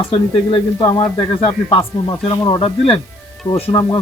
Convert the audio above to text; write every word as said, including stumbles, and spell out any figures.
মাছটা নিতে গেলে কিন্তু আমার দেখা যাচ্ছে আপনি পাঁচ মণ মাছের আমার অর্ডার দিলেন, তো সুনামগঞ্জ।